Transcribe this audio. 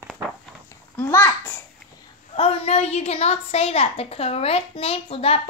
Mutt! Oh no, you cannot say that. The correct name for that